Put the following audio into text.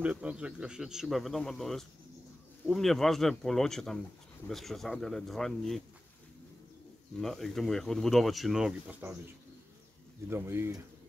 No, czego się trzyma, wiadomo, to jest u mnie ważne po locie tam bez przesady, ale 2 dni, no, jak to mówię, odbudować czy nogi postawić. Wiadomo, i.